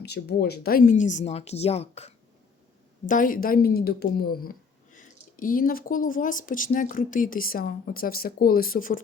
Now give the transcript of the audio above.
Чи Боже, дай мені знак, як? Дай мені допомогу. І навколо вас почне крутитися оце все колесо.